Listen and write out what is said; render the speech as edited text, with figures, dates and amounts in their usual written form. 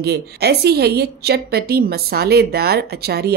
ऐसी है ये चटपटी मसालेदार अचारी।